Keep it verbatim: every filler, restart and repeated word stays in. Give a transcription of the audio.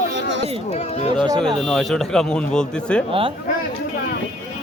প্রিয় দর্শক, এই যে নয়শো টাকা মন বলতেছে।